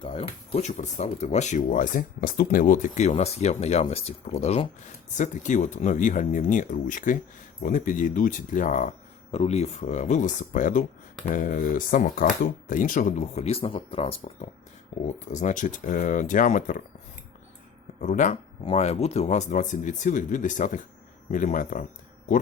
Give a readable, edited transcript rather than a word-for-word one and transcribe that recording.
Вітаю! Хочу представити вашій увазі наступний лот, який у нас є в наявності в продажу. Це такі от нові гальмівні ручки. Вони підійдуть для рулів велосипеду, самокату та іншого двохколісного транспорту. От, значить, діаметр руля має бути у вас 22,2 мм.